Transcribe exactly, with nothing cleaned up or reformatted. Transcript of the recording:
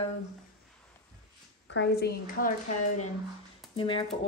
Crazy and color code and numerical